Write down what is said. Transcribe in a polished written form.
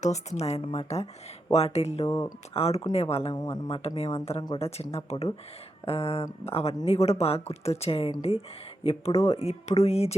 గుర్తొస్తున్నాయన్నమాట. వాటిల్లో ఆడుకునే వాళ్ళము అనమాట మేమందరం కూడా చిన్నప్పుడు. అవన్నీ కూడా బాగా గుర్తొచ్చాయండి. ఎప్పుడో ఇప్పుడు ఈ.